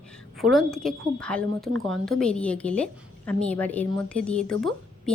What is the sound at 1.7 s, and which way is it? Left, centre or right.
Speech, right.